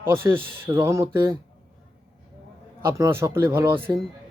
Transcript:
অশেষ রহমতে আপনারা সকলে ভালো আছেন।